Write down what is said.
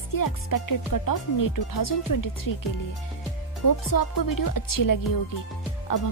की expected cut off NEET 2023 के लिए। होप सो आपको वीडियो अच्छी लगी होगी। अब।